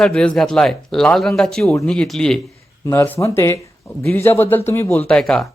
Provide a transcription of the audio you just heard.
Dress घातलाय, लाल रंगाची ओढणी घेतलीये. नर्स म्हणते, गिरिजाबद्दल तुम्ही बोलताय का?